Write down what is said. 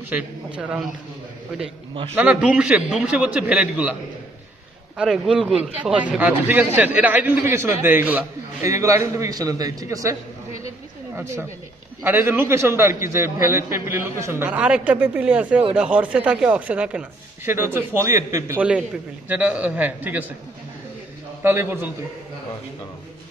Shape. আচ্ছা, round ওইটাই। না না, ডুম শেপ, ডুম শেপ হচ্ছে ভেলেট গুলা। আরে গুল গুল সহজ। আচ্ছা ঠিক আছে, শেষ। এটা আইডেন্টিফিকেশনের দেয় এগুলা, এইগুলো আইডেন্টিফিকেশনের দেয়, ঠিক আছে। আচ্ছা, আর এই যে লোকেশনটা আর কি, যে ভেলেট পেপিলি লোকেশনটা। আর আরেকটা পেপিলি আছে, ওটা হর্সে থাকে, অক্সে থাকে না, সেটা হচ্ছে ফলিয়েট পেপিলি। ফলিয়েট পেপিলি যেটা, হ্যাঁ ঠিক আছে, তাহলে এই পর্যন্তই।